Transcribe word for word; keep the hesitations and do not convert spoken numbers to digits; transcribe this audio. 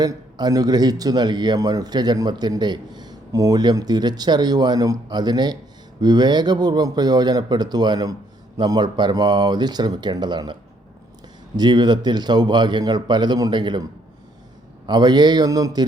അനുഗ്രഹിച്ചു നൽകിയ മനുഷ്യജന്മത്തിന്റെ മൂല്യം തിരിച്ചറിയുവാനും അതിനെ വിവേകപൂർവ്വം പ്രയോജനപ്പെടുത്തുവാനും നമ്മൾ പരമാവധി ശ്രമിക്കേണ്ടതാണ്. ജീവിതത്തിൽ സൗഭാഗ്യങ്ങൾ പലതുമുണ്ടെങ്കിലും അവയെയൊന്നും.